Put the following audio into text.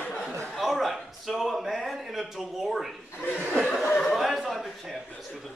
All right, so a man in a DeLorean drives onto campus with a